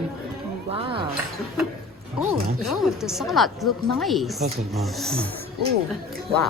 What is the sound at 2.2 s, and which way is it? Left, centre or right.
Speech, centre.